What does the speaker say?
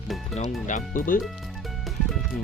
มึงพี่น้อง ดำปื้อปื้อ